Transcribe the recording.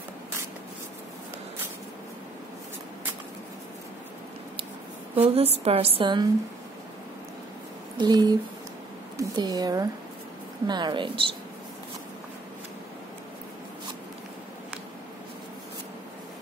Will this person leave their marriage?